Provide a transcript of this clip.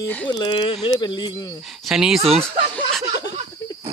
พูดเลยไม่ได้เป็นลิง ชะนีสูง